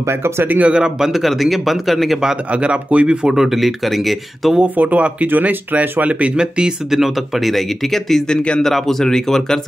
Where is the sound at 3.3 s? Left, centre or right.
Centre.